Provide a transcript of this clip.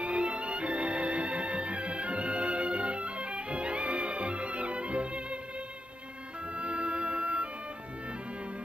(no speech)